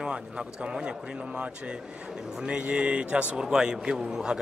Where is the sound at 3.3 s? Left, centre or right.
Centre.